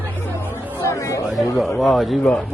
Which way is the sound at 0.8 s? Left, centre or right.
Left.